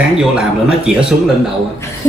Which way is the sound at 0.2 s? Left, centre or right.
Centre.